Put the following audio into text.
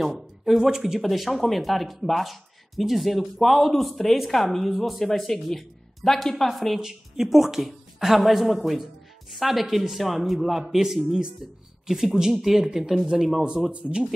Eu vou te pedir para deixar um comentário aqui embaixo me dizendo qual dos três caminhos você vai seguir daqui para frente e por quê. Ah, mais uma coisa. Sabe aquele seu amigo lá pessimista que fica o dia inteiro tentando desanimar os outros, o dia inteiro?